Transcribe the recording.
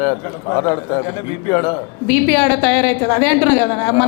BP ఆడ తయారవుతుంది. అదే అంటున్నా కదా.